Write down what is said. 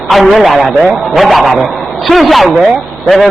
အောင်မြင်လာတာပဲ ဝမ်းသာပါတယ်။ ရှေ့လျှောက်လည်း ဘယ်